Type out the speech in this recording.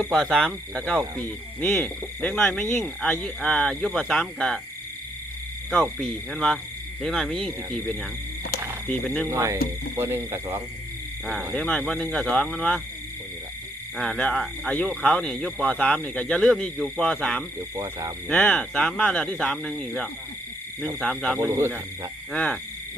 ป.3กับ9 ปี นี่เด็กน้อยไม่ยิ่งอายุป.3กับ9 ปีเห็นปะเด็กน้อยไม่ยิ่งสิตีเป็นหยังตีเป็นหนึ่งวะ น้อยป.1กับ2 เด็กน้อยป.1กับ2มันวะ พวกนี้ละ แล้วอายุเขาเนี่ยอยู่ป.3นี่ก็อย่าลืมนี่อยู่ป.3 อยู่ป.3 เนี่ยสามมาแล้วที่31อีกแล้ว1331อีกแล้ว บ่รู้กันละ